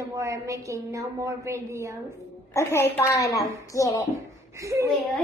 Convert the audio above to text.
We're making no more videos. Okay, fine, I'll get it. Wait.